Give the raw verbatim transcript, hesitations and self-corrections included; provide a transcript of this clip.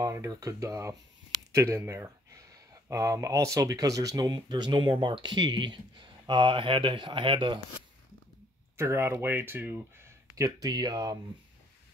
Monitor could uh, fit in there. Um, also, because there's no there's no more marquee, uh, I had to I had to figure out a way to get the um,